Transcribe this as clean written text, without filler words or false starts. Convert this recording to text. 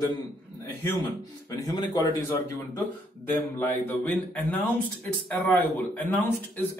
Than human. When human qualities are given to them, like the wind announced its arrival. Announced is